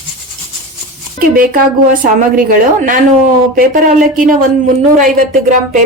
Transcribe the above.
ಬೇಕಾಗುವ ಸಾಮಗ್ರಿಗಳು: ನಾನು ಪೇಪರ್ ಅವಲಕ್ಕಿನ ಒಂದು 350 ಗ್ರಾಮ್.